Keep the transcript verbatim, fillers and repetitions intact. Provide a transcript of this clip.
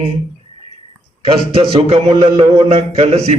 కష్ట సుఖములలోన కలిసి.